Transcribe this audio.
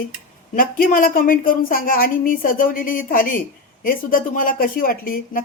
नक्की मला कमेंट करून सांगा आणि मी सजवलेली ही थाली हे सुद्धा तुम्हाला कशी वाटली.